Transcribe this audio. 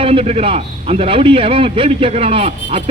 வந்துட்டு இருக்கிறான். அந்த ரவுடியை எவன் கேள்வி கேட்கிறானோ.